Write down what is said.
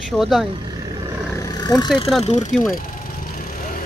शुहदा हैं उनसे इतना दूर क्यों है?